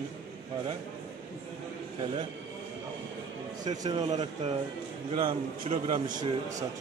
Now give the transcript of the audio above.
Para, TL. Çerçeve olarak da gram, kilogram işi satıyoruz.